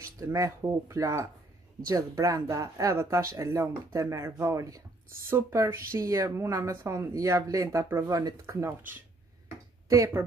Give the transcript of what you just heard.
Me hupla gjithë brenda, edhe tash e lom të merr valë. Super shije, muna me thonë, ja vlen ta provoni të knaq. Tepër.